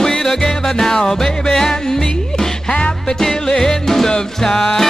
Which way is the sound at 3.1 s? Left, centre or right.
Centre.